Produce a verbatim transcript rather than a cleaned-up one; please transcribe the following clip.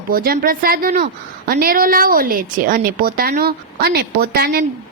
ભોજન પ્રસાદનો અનેરો લાવો લે છે અને પોતાનો અને પોતાને.